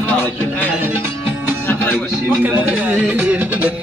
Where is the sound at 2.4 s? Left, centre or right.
Right.